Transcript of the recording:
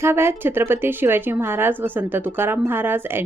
देखाव्यात छत्रपती शिवाजी महाराज व संत तुकाराम महाराज.